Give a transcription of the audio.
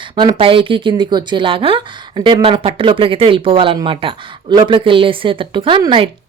మనం పైకి కిందికి వచ్చేలాగా, అంటే మన పట్టు లోపలికి అయితే వెళ్ళిపోవాలన్నమాట. లోపలికి వెళ్ళేసేటట్టుగా నైట్.